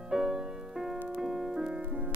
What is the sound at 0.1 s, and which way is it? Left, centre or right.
Music, centre.